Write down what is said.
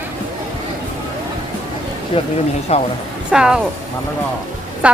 เชือกนี้ก็มีให้เช่านะครับ เช่า มันแล้วก็